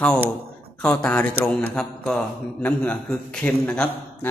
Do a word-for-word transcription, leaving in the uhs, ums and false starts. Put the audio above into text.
เข้าเข้าตาโดยตรงนะครับ ก็น้ำเหงื่อคือเค็มนะครับนะ